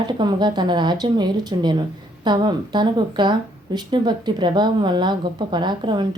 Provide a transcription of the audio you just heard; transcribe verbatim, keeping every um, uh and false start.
నాటకముగా తన రాజ్యము ఏలుచుండెను. తవ తనకొక్క విష్ణుభక్తి ప్రభావం వల్ల గొప్ప పరాక్రమవంతుడు.